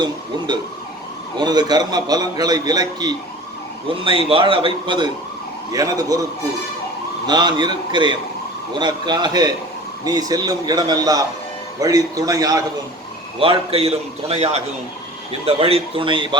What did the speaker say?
உண்டு. உனது கர்ம பலன்களை விலக்கி உன்னை வாழ வைப்பது எனது பொறுப்பு. நான் இருக்கிறேன் உனக்காக. நீ செல்லும் இடமெல்லாம் வழி துணையாகவும் வாழ்க்கையிலும் துணையாகவும் இந்த வழித்துணை.